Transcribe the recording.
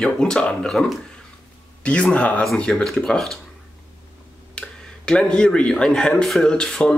Unter anderem diesen Hasen hier mitgebracht. Glen Garioch, ein Handfilled von